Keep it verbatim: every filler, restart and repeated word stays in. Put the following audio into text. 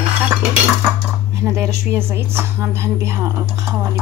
هنا دايرة شوية زيت غندهن بها القوالب.